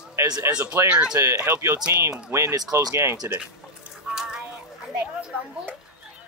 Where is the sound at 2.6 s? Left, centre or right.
Right.